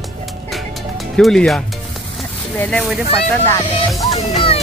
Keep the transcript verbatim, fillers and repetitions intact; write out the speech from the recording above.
क्यों लिया? मैंने मुझे पसंद आ गया इसके लिए।